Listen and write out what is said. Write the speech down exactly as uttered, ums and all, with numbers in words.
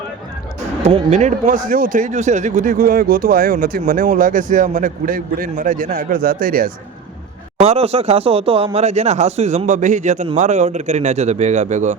Minute પાંચ જેવું થઈ ગયું છે, હજી સુધી કોઈ હવે ગોતવા આવ્યો નથી. મને એવું લાગે છે આ મને કુડાઈ બુડાઈને મારા જેના આગળ જાતા રહ્યા છે. મારો શખ હાસો હતો, આ મારા જેના હાસુ જમવા બેસી ગયા હતા, મારો ઓર્ડર કરી નાખ્યો હતો ભેગા ભેગો.